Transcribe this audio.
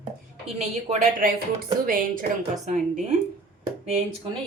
ఈ నెయ్యి కూడా డ్రై ఫ్రూట్స్ వేయించడం కోసం అండి. వేయించుకుని.